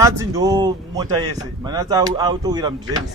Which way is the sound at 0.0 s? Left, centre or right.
Centre.